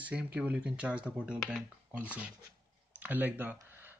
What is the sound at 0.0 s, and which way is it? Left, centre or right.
Speech, centre.